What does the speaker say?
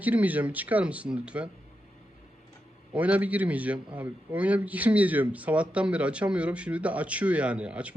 Girmeyeceğim. Çıkar mısın lütfen? Oyuna bir girmeyeceğim abi. Oyuna bir girmeyeceğim. Sabahtan beri açamıyorum. Şimdi de açıyor yani. Açma.